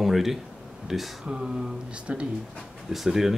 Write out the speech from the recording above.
Already? This? Yesterday. Yesterday only?